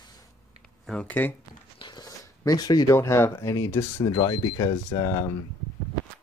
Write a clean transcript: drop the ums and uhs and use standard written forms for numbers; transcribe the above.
Okay. Make sure you don't have any discs in the drive because